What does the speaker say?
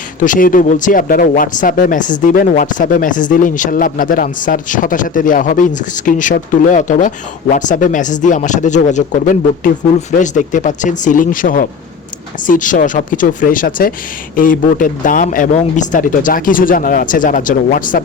তো সেহেতু বলছি আপনারা হোয়াটসঅ্যাপে মেসেজ দিবেন। হোয়াটসঅ্যাপে মেসেজ দিলে ইনশাল্লাহ আপনাদের আনসার সাথে সাথে দেওয়া হবে। স্ক্রিনশট তুলে অথবা হোয়াটসঅ্যাপে মেসেজ দিয়ে আমার সাথে যোগাযোগ করবেন। বোটটি ফুল ফ্রেশ দেখতে পাচ্ছেন, সিলিং সহ সিট সহ সব কিছু ফ্রেশ আছে। এই বোটের দাম এবং বিস্তারিত যা কিছু জানার আছে জানার জন্য হোয়াটসঅ্যাপ।